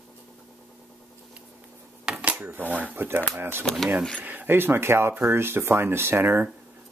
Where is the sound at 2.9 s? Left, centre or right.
Right.